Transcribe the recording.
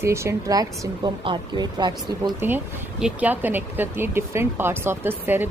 Tracts, जिनको हम arcuate tracts भी बोलते हैं, ये क्या कनेक्ट करती है? Different parts of the